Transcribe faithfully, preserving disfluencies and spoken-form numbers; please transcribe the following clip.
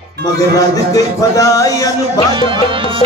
मगर रद गई खुदायन बद।